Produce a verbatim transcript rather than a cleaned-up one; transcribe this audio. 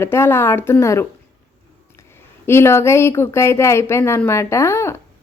అలా ఆడుతున్నారు. ఈలోగా ఈ కుక్ అయితే అయిపోయింది అనమాట.